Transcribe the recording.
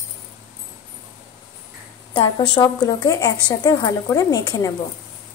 তারপর সবগুলোকে একসাথে ভালো করে মেখে নেব।